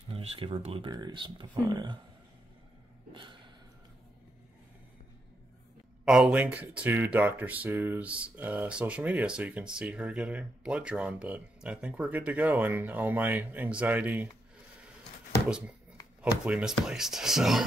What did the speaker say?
I just give her blueberries and papaya. I'll link to Dr. Sue's social media so you can see her get her blood drawn, but I think we're good to go, and all my anxiety was hopefully misplaced. So.